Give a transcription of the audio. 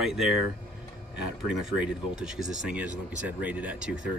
Right there at pretty much rated voltage, because this thing is, like we said, rated at 230.